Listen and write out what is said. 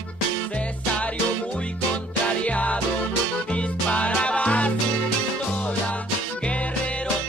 Cesario muy contrariado disparaba su pistola. Guerrero.